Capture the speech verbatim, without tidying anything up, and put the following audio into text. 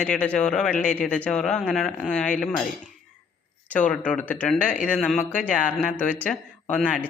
അരിയുടെ ചോറോ വെള്ളയരിയുടെ ചോറോ അങ്ങനെ ആയാലും മതി. ചോറിട്ട് കൊടുത്തിട്ടുണ്ട്. ഇത് നമുക്ക് ജാറിനകത്ത് വെച്ച് ഒന്ന് അടി.